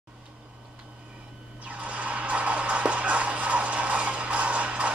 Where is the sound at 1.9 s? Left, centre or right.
Right.